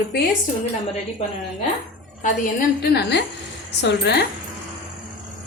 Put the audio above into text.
Paste வந்து நம்ம ready பண்ணணுங்க. அது என்னன்ட்டு நான் சொல்கிறேன்.